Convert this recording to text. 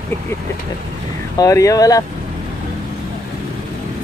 और ये वाला?